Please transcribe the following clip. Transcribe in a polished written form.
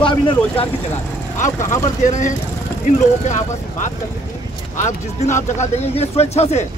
तो आप इन्हें रोजगार की जगह आप कहाँ पर दे रहे हैं, इन लोगों के आपस में बात कर लीजिए। आप जिस दिन आप जगह देंगे ये स्वेच्छा से।